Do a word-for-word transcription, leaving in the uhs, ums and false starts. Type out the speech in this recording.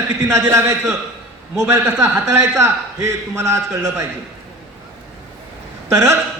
किती नादी लागायचं, मोबाईल कसा हाताळायचा हे तुम्हाला आज कळलं पाहिजे, तरच.